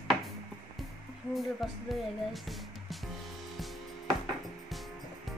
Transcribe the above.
Ini dilepas dulu ya guys.